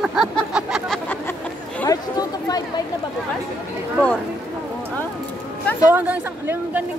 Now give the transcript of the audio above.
March 2 to 5, 5 na ba bukas? 4. Ah. So hanggang linggo.